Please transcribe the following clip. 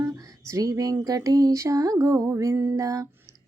Shri Venkatesha Govinda.